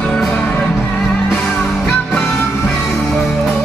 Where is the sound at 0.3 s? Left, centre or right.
Centre.